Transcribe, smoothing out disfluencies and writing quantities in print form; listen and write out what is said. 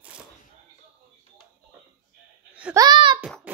Ah!